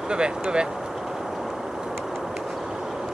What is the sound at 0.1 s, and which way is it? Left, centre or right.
Speech, right.